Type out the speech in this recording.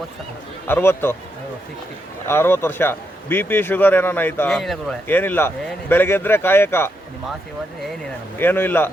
60. 60. 60 ವರ್ಷ. BP, sugar ಏನಾನ ಆಯ್ತಾ? ಏನಿಲ್ಲ ಗುರುಗಳೇ. ಏನಿಲ್ಲ. ಏನಿಲ್ಲ. ಬೆಳಗ್ಗೆ ಎದ್ರೆ ಕಾಯಕ? ನಿಮ್ಮ ಆಶೀರ್ವಾದ, ಏನಿಲ್ಲ ನಮ್ಗೆ. ಏನೂ ಇಲ್ಲ.